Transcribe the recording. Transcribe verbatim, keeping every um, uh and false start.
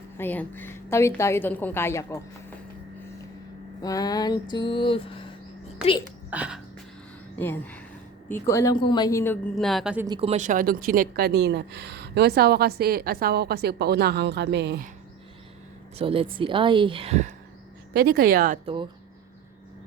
Ayan. Tawid tayo doon kung kaya ko. One, two, three. Ah. Ayan. Di ko alam kung mahinog na kasi hindi ko masyadong chinek kanina. Yung asawa kasi, asawa ko kasi paunahan kami. So, let's see. Ay, pwede kaya to?